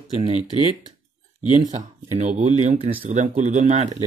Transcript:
النيتريت ينفع، لأنه هو بيقول لي يمكن استخدام كل دول ما عدا.